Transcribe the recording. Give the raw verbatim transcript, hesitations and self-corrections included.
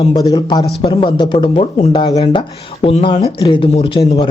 ദമ്പതികൾ പരസ്പരം ബന്ധപ്പെടുമ്പോൾ ഉണ്ടാകേണ്ട ഒന്നാണ് രതിമൂർച്ച എന്ന് പറയുന്നത്.